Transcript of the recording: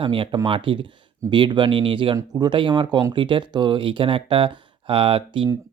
আমি একটা মাটির বেড বানিয়ে নিয়েছি, কারণ পুরোটাই আমার কংক্রিটের। তো এইখানে একটা তিন।